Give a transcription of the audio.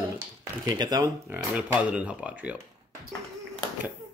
You can't get that one? All right, I'm going to pause it and help Audrey out. Okay.